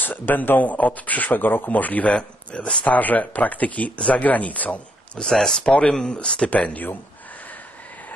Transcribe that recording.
Będą od przyszłego roku możliwe staże, praktyki za granicą ze sporym stypendium.